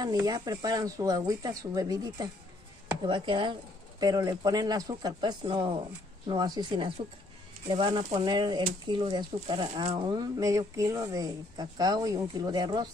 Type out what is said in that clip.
Y ya preparan su agüita, su bebidita, que va a quedar, pero le ponen el azúcar, pues no así sin azúcar. Le van a poner el kilo de azúcar a un medio kilo de cacao y un kilo de arroz.